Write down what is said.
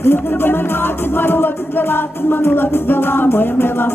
Зроби мене, підманула, підвела, підманула, підвела, моя мила.